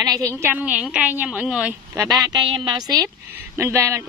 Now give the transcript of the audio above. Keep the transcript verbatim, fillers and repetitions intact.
Này thì trăm ngàn cây nha mọi người. Và ba cây em bao ship. Mình về mình.